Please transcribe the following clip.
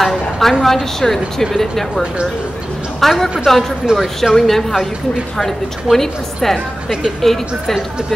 Hi, I'm Rhonda Schur, the 2-Minute Networker. I work with entrepreneurs showing them how you can be part of the 20% that get 80% of the